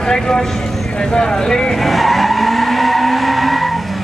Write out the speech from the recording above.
Εδώ.